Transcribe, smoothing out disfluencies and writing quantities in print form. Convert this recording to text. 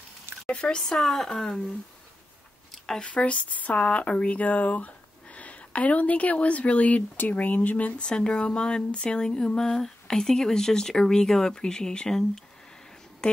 I first saw Origo. I don't think it was really derangement syndrome on Sailing Uma. I think it was just Origo appreciation.